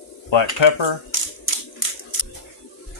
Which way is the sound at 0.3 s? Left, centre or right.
Left.